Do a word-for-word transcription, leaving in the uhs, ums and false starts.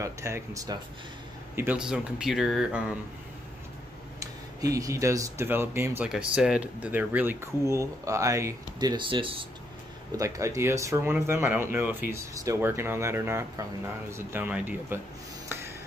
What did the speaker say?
About tech and stuff. He built his own computer. Um, he, he does develop games, like I said. They're really cool. Uh, I did assist with like ideas for one of them. I don't know if he's still working on that or not. Probably not. It was a dumb idea, but.